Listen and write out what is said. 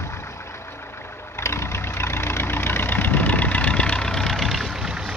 (no speech)